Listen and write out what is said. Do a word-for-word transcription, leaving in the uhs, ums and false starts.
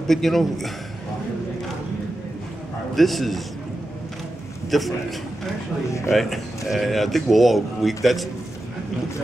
But you know, this is different, right? And I think we'll all, we, that's.